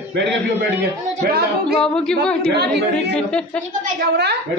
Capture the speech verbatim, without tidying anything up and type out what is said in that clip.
बैठ के पियो, बैठ के, बैठ जाओ। बाबू की पार्टी हो रही है। क्या हो रहा है?